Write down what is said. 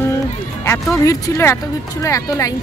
এত ভিড় ছিল, এত ভিড় ছিল, এত লাইন।